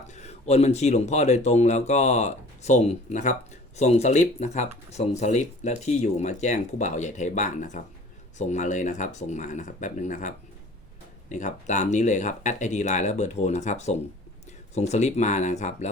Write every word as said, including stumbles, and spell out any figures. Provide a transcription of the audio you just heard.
โอนบัญชีหลวงพ่อโดยตรงแล้วก็ส่งนะครับ ส่งสลิปนะครับ ส่งสลิปและที่อยู่มาแจ้งผู้บ่าวใหญ่ไทยบ้านนะครับ ส่งมาเลยนะครับ ส่งมานะครับแป๊บหนึ่งนะครับ นี่ครับตามนี้เลยครับ add ไอ ดี Line และเบอร์โทรนะครับ ส่ง ส่งสลิปมานะครับแล้ว